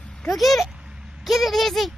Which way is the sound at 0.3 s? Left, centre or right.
Centre.